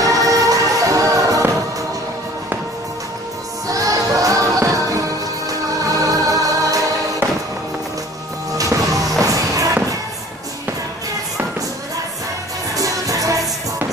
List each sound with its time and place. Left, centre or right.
0.0 s music: right
3.6 s music: right
8.5 s music: right
12.7 s music: right